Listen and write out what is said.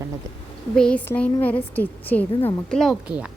Waste line വരെ stitch ചെയ്ത് നമുക്ക് ലോക്ക് ചെയ്യാം.